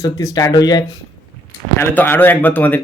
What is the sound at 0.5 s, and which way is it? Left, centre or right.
Speech, left.